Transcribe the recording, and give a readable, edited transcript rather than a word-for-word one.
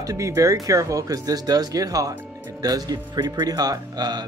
To be very careful because this does get hot. It does get pretty, pretty hot.